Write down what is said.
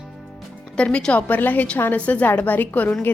तर मी चॉपरला हे छान असं जाडबारीक करून घेतलं.